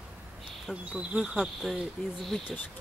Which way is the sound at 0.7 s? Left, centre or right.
Centre.